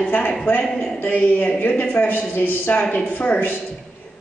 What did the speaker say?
In fact, when the university started first,